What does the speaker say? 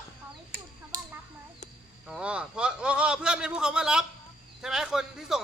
เขาไม่พูดคำว่ารับไหม อ๋อพอเพื่อนไม่พูดคำว่ารับ ใช่ไหมคนที่ส่ง